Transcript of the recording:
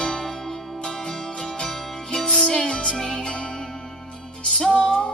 You sent me so.